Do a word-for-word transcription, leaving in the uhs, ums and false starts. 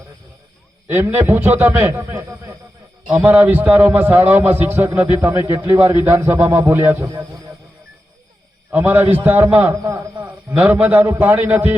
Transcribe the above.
એમને પૂછો તમે, અમારા વિસ્તારોમાં શાળાઓમાં શિક્ષક નથી, તમે કેટલી વાર વિધાનસભામાં બોલ્યા છો? અમારા વિસ્તારમાં નર્મદાનું પાણી નથી.